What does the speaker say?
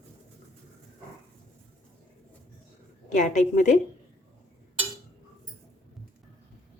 या टाईपमध्ये.